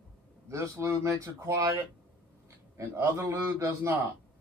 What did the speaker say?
This lube makes it quiet and other lube does not.